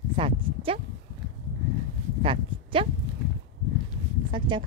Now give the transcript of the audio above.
さきちゃん、さきちゃん、さきちゃん。